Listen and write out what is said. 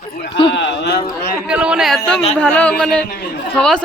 গেল, মানে এত ভালো, মানে সবার।